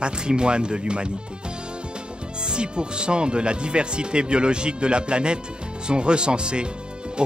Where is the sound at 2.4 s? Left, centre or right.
Right.